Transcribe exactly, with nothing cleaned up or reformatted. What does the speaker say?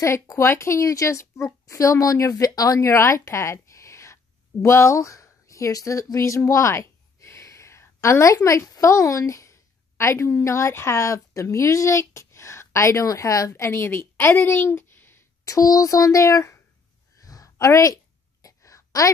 Like, why can't you just film on your on your iPad? Well, here's the reason why. Unlike my phone, I do not have the music. I don't have any of the editing tools on there. Alright, I